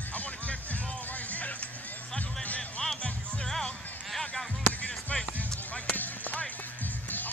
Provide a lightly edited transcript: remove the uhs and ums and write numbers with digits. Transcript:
I want to catch the ball right here so I can let that linebacker clear out. Now I got room to get in space. If I get too tight, I'm